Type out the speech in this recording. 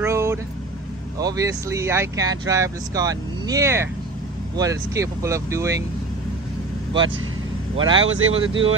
Road. Obviously, I can't drive this car near what it's capable of doing, but what I was able to do.